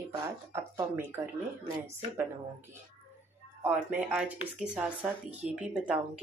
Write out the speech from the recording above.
के बाद अप्पम मेकर में मैं इसे बनाऊंगी। और मैं आज इसके साथ साथ ये भी बताऊंगी।